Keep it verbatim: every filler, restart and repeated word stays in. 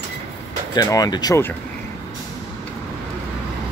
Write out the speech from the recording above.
than on the children.